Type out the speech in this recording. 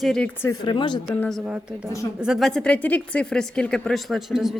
Рік цифри можете назвати? Да. За що? За 23 рік цифри, скільки пройшло через